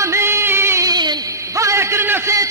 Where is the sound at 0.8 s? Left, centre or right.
Right.